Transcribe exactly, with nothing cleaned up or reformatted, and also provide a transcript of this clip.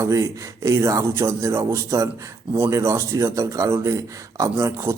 এই রাহু চন্দ্রের অবস্থান মনের অস্থিরতার কারণে আপনার ক্ষতি।